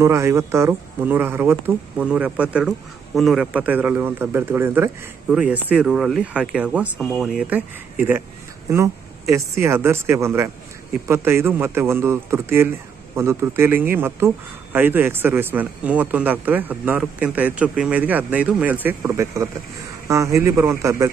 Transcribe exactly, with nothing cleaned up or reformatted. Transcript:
ಮುನ್ನೂರ ಐವತ್ತಾರು, ಮುನ್ನೂರ ಅರವತ್ತು, ಮುನ್ನೂರ ಎಪ್ಪತ್ತೆರಡು, ಮುನ್ನೂರ ಎಪ್ಪತ್ತೈದರಲ್ಲಿರುವಂಥ ಅಭ್ಯರ್ಥಿಗಳು ಅಂದರೆ ಇವರು ಎಸ್ ಸಿ ರೂರಲ್ಲಿ ಆಯ್ಕೆಯಾಗುವ ಸಂಭವನೀಯತೆ ಇದೆ. ಇನ್ನು ಎಸ್ ಸಿ ಅದರ್ಸ್ಗೆ ಬಂದರೆ ಇಪ್ಪತ್ತೈದು ಮತ್ತು ಒಂದು ತೃತೀಯ ಒಂದು ತೃತೀಯ ಲಿಂಗಿ ಮತ್ತು ಐದು ex service man ಮೂವತ್ತೊಂದು ಆಗ್ತವೆ. ಹದಿನಾರಕ್ಕಿಂತ ಹೆಚ್ಚು ಫಿಮೇಲ್ಗೆ, ಹದಿನೈದು ಮೇಲ್ಸ್ಗೆ ಕೊಡಬೇಕಾಗುತ್ತೆ. ಇಲ್ಲಿ ಬರುವಂಥ ಅಭ್ಯರ್ಥಿ.